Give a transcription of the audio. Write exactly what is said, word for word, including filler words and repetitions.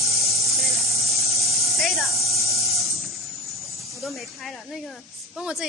可以了，可以的，我都没拍了。那个，帮我这。